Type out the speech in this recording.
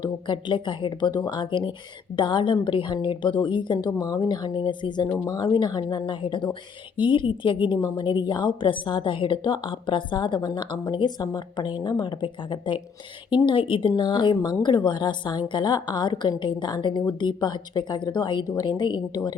ಕಡಲೆಕಾಯಿ ಇಡ್ಬೋದು, ಹಾಗೆಯೇ ದಾಳಂಬ್ರಿ ಹಣ್ಣು ಇಡ್ಬೋದು. ಈಗಂತೂ ಮಾವಿನ ಹಣ್ಣಿನ ಸೀಸನು, ಮಾವಿನ ಹಣ್ಣನ್ನು ಇಡೋದು. ಈ ರೀತಿಯಾಗಿ ನಿಮ್ಮ ಮನೇಲಿ ಯಾವ ಪ್ರಸಾದ ಇಡುತ್ತೋ ಆ ಪ್ರಸಾದವನ್ನು ಅಮ್ಮನಿಗೆ ಸಮರ್ಪಣೆಯನ್ನು ಮಾಡಬೇಕಾಗತ್ತೆ. ಇನ್ನು ಇದನ್ನು ಮಂಗಳವಾರ ಸಾಯಂಕಾಲ 6 ಗಂಟೆಯಿಂದ, ಅಂದರೆ ನೀವು ದೀಪ ಹಚ್ಚಬೇಕಾಗಿರೋದು 5:30ರಿಂದ 8:30.